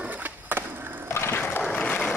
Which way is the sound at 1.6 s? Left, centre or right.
Left.